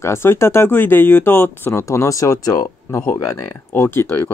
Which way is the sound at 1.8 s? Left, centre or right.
Left.